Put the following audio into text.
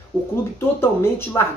O clube totalmente largado.